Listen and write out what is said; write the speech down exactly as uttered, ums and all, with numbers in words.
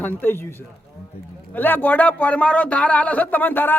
હંતાઈ ગયું છે. એટલે ગોડા પરમારો ધાર આલે છે, તમને ધાર.